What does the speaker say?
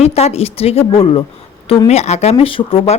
তার স্ত্রীকে বলল, তুমি আগামী শুক্রবার।